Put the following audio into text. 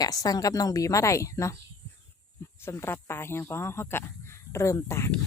กะสั่งกับน้องบีมาได้เนาะ สำหรับปลาแห้งของเรา เฮากะเริ่มตาก